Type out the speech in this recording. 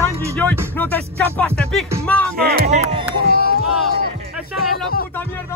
Sanji y hoy no te escapas de Big Mama. Esa es la puta mierda.